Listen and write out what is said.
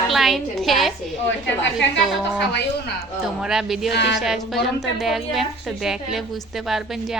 ক্লায়েন্টে। তো তোমরা ভিডিওটি শেষ পর্যন্ত দেখবেন, তো দেখলে বুঝতে পারবেন যে।